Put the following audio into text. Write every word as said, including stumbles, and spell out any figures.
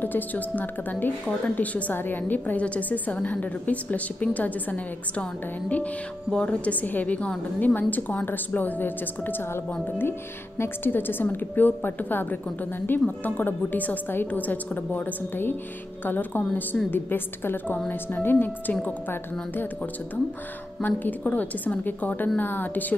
వచ్చేసి చూస్తున్నారు కదండి, కాటన్ టిష్యూ శారీ అండి. ప్రైస్ వచ్చేసి seven hundred rupees plus shipping charges అనేవి ఎక్స్ట్రా ఉంటాయండి. బార్డర్ వచ్చేసి హెవీగా ఉంటుంది. మంచి contrast blouse wear చేసుకుంటే చాలా బాగుంటుంది. నెక్స్ట్ ఇది వచ్చేసి మనకి ప్యూర్ పట్టు ఫ్యాబ్రిక్ ఉంటుందండి. మొత్తం కూడా బుటీస్ వస్తాయి, టూ సైడ్స్ కూడా బార్డర్స్ ఉంటాయి. Colour combination the best colour combination అండి. నెక్స్ట్ ఇంకొక ప్యాటర్న్ ఉంది, అది కూడా చూద్దాం. మనకి ఇది కూడా వచ్చేసి మనకి కాటన్ టిష్యూ.